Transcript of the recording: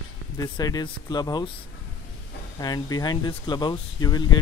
This side is clubhouse, and behind this clubhouse you will get